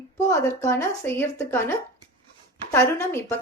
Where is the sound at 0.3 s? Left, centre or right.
Centre.